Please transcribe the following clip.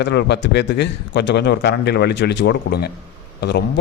ஒரு 10 பேர்த்துக்கு கொஞ்சம் கொஞ்சம் ஒரு கரண்டியில் வலிச்சு வலிச்சு கூட கொடுங்க. அது ரொம்ப.